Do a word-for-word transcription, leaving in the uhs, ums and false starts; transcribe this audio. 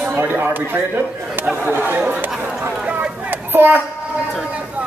Or the arbitrator, as they say. For.